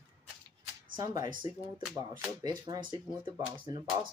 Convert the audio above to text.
Somebody sleeping with the boss. Your best friend sleeping with the boss. And the boss